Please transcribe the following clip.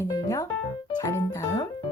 늘려 자른 다음.